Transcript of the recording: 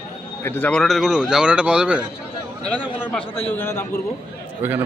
এটা জাবরহাটের গরু, জাবরহাটে পাওয়া যাবে? দেখা যাক, ওনার বাসা থেকে ওখানে দাম করবো। ওইখানে।